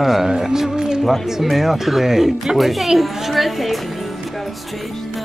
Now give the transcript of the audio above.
Alright, lots of mail today. Wait. Thanks. Red tape.